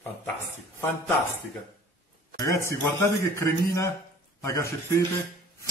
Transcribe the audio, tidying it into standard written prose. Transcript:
Fantastica, fantastica. Ragazzi, guardate che cremina la cacio e pepe.